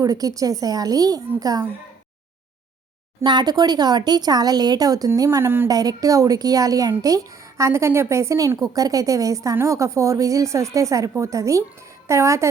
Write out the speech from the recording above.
ఉడికిచ్చేసేయాలి. ఇంకా నాటుకోడి కాబట్టి చాలా లేట్ అవుతుంది మనం డైరెక్ట్గా ఉడికియాలి అంటే. అందుకని చెప్పేసి నేను కుక్కర్కి అయితే వేస్తాను. ఒక 4 విజిల్స్ వస్తే సరిపోతుంది. తర్వాత.